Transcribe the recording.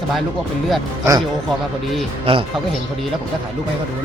สบายลูกอ้วกเป็นเลือดเขาวิดีโอคอลมาพอดีเขาก็เห็นพอดีแล้วผมก็ถ่ายรูปให้เขาดู